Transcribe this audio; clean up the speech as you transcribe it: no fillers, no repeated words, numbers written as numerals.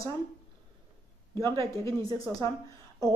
30, yon kait kenyisiek 30.